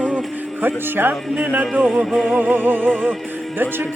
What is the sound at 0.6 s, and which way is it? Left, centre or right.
Speech, right.